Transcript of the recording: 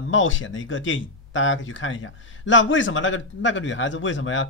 冒险的一个电影，大家可以去看一下。那为什么那个女孩子为什么要？